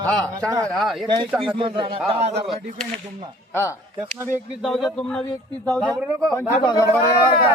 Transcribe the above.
हा, सांगा, हा, 21 सांगा. 21 म्हणून राहणार, 10,000 डिपेंड आहे तुम्हाला. त्यांना बी 21 जाऊ द्या, तुम्हाला बी 31 जाऊ द्या. घाबरू नको. 25,000 वर व्यवहार करा.